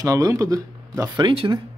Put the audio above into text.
Na lâmpada da frente, né?